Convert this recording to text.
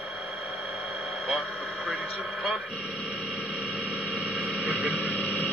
But the pretties in front.